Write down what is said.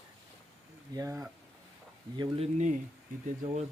या येवलेंनी इथे जवळ.